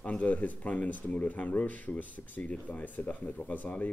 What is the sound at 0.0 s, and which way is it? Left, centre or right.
Speech, centre.